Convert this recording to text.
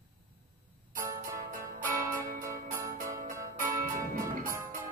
(no speech)